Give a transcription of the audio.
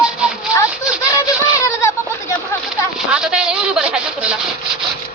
तू जरा बी बाहेर जा पप्पा, तुझ्या भागात. आता त्याने येऊ दे बरं ह्या चक्राला.